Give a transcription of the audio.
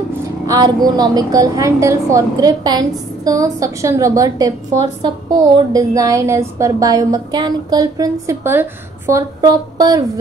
Ergonomical handle for grip and suction rubber tip for support. Design as per biomechanical principle for proper